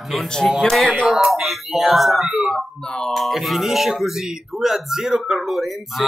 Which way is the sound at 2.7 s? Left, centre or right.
Centre.